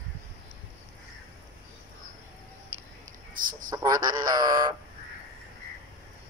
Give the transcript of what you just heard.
Subhanallah.